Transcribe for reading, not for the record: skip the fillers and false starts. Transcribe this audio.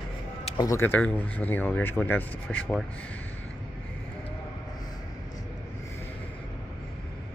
Oh, look at there the elevators going down to the first floor.